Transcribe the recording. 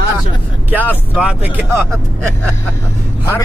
क्या बात है, क्या बात है। हर।